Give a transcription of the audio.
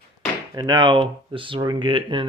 And now this is where we can get in.